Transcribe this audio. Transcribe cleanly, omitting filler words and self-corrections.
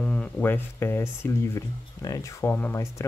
o FPS livre, né, de forma mais tranquila.